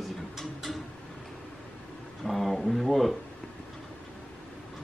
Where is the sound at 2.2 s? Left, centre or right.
Centre.